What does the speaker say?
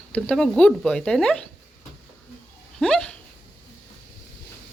তুমি তো আমার গুড বয়, তাই না? হুম।